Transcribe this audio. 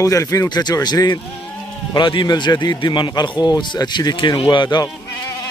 2023 راه ديما الجديد، ديما نلقى الخوت. هادشي اللي كاين هو هذا.